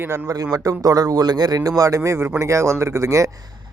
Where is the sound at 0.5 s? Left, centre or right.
Right.